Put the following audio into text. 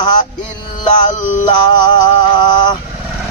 ইল্লাল্লাহ।